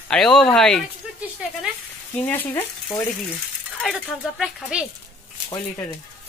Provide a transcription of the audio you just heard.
আরে ও ভাই, কি করছিস এখানে? কি নিয়ে আসলি রে? পকেটে কি? এটা থামস আপ খাবি? কয় লিটারে?